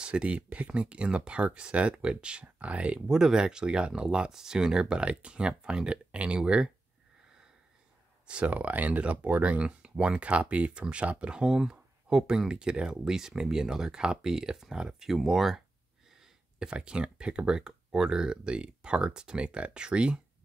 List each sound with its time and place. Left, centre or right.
0.0 s speech: right
3.1 s speech: centre
8.3 s speech: right